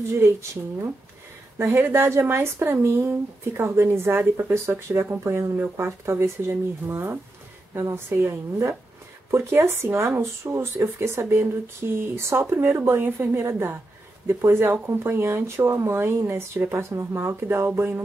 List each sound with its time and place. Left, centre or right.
0.1 s speech: right
1.6 s speech: right